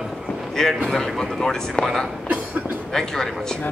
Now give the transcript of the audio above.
ಥಿಯೇಟರ್ನಲ್ಲಿ ಬಂದು ನೋಡಿ ಸಿನಿಮಾನ. Thank you very much.